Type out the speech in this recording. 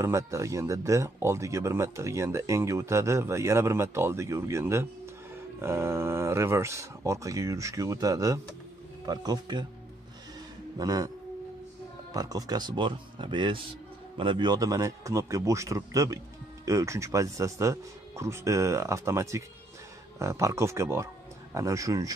Bir marta qilganda D, oldiga bir marta qilganda N ga o'tadi va yana bir marta oldiga urganda reverse, orqaga yurishga o'tadi. Парковка. Mana парковка si bor, ABS. Mana bu yoqda mana knopka bo'sh turibdi. Uchinchi pozitsiyasida cruise, avtomatik парковка bor. Ana shuning uchun.